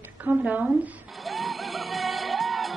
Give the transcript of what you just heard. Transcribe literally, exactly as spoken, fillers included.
Confidence.